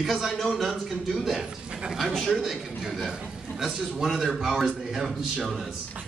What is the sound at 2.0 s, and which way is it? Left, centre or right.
A man's voice, centre.